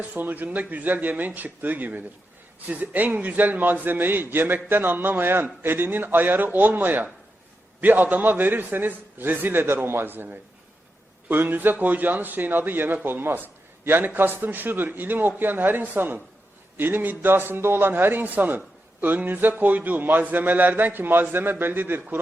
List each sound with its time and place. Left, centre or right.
0.0 s a man's voice: right